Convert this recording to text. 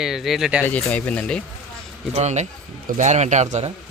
రేట్లు టాలీ చేయడం అయిపోయిందండి. ఇప్పుడు చూడండి, ఇప్పుడు బేరం వెంట ఆడతారు.